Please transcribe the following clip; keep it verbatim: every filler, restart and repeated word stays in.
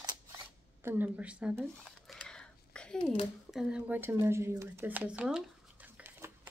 The number seven. Okay, and I'm going to measure you with this as well. Okay.